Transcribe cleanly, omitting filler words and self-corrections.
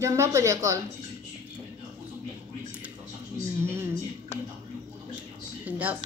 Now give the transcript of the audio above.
Jam berapa dia call? Sedap.